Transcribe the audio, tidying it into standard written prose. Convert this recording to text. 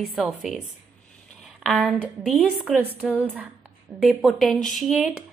Surface. And these crystals, they potentiate